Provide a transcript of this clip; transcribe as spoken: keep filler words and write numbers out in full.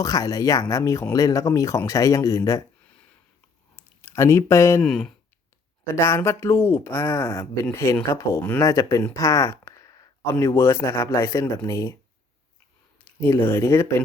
ขายหลายอย่างนะ มีของเล่นแล้วก็มีของใช้อย่างอื่นด้วย อันนี้เป็น กระดานวาดรูป อ่า เบนเทนครับผม น่าจะเป็นภาค Omniverse นะครับ ลายเส้นแบบนี้ นี่เลย นี่ก็จะเป็น